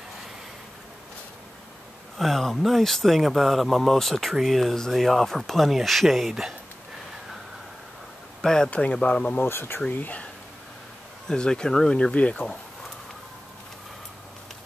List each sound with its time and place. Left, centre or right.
2.1 s speech: centre
8.4 s speech: centre
8.6 s speech: left
9.4 s speech: left
11.2 s speech: centre